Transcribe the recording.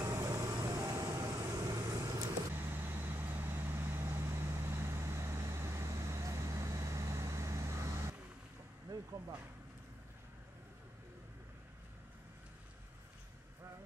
May come back.